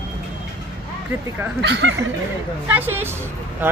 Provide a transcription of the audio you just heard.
Kritika. Kashish.